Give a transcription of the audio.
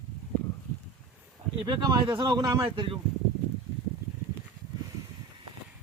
ইবে কা মারি দেছে না, ওগুন আমি মারি।